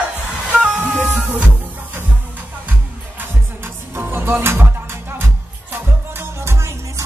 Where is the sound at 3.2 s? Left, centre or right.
Right.